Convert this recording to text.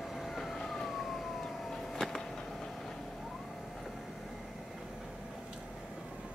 (no speech)